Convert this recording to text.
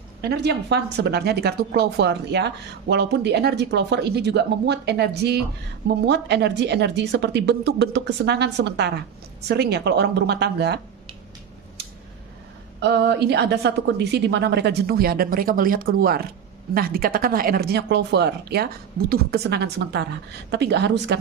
Energi yang fun sebenarnya di kartu Clover ya. Walaupun di energi Clover ini juga memuat energi-energi seperti bentuk-bentuk kesenangan sementara. Sering ya kalau orang berumah tangga, ini ada satu kondisi di mana mereka jenuh ya dan mereka melihat keluar. Nah, dikatakanlah energinya Clover ya, butuh kesenangan sementara. Tapi nggak harus kan.